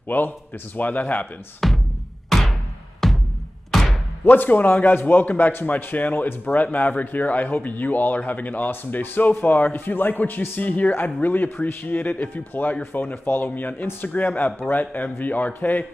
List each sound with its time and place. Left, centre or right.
0.1 s speech: left
1.6 s music: centre
3.7 s slam: centre
4.2 s speech: left